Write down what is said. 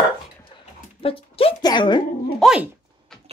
But get down! Oi!